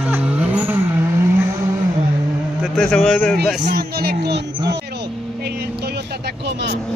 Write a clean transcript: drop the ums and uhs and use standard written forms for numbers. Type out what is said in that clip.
Pisándole con todo en el Toyota Tacoma.